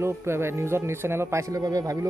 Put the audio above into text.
News চেনেলত পাইছিলোঁ বাবে ভাবিলোঁ।